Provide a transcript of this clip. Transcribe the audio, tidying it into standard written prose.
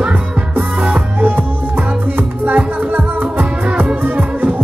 You use my thing like a clown.